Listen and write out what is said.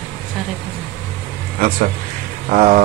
4.5। আচ্ছা।